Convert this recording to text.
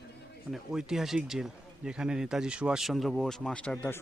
মানে ঐতিহাসিক জেল, যেখানে নেতাজি সুভাষচন্দ্র বোস, মাস্টারদা।